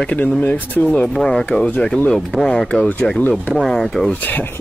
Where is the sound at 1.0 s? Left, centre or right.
Centre.